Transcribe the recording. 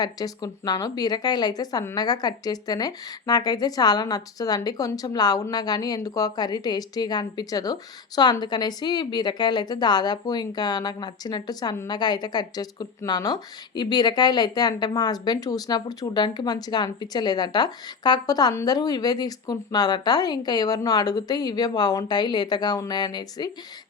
Cut చేసుకుంటున్నాను. బీరకాయలు అయితే సన్నగా కట్ చేస్తేనే నాకైతే చాలా నచ్చుతుందండి. కొంచెం లావున్నా కానీ ఎందుకో ఆ కర్రీ టేస్టీగా అనిపించదు. సో అందుకనేసి బీరకాయలు అయితే దాదాపు ఇంకా నాకు నచ్చినట్టు సన్నగా అయితే కట్ చేసుకుంటున్నాను. ఈ బీరకాయలు అయితే అంటే మా హస్బెండ్ చూసినప్పుడు చూడడానికి మంచిగా అనిపించలేదట. కాకపోతే అందరూ ఇవే తీసుకుంటున్నారట. ఇంకా ఎవరినో అడిగితే ఇవే బాగుంటాయి, లేతగా ఉన్నాయనేసి.